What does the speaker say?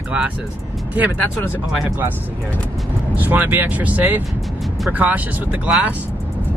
Glasses. Damn it, that's what I was, oh, I have glasses in here. Just want to be extra safe, precautious with the glass.